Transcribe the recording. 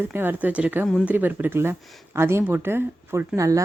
வறுத்து வச்சுருக்க முந்திரி பருப்பு இருக்குல்ல, அதையும் போட்டு போட்டு நல்லா.